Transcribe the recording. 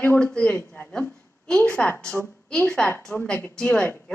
കൊടുത്തു കഴിഞ്ഞാലും ഈ ഫാക്ടറും ഈ ഫാക്ടറും നെഗറ്റീവ് ആയിരിക്കും.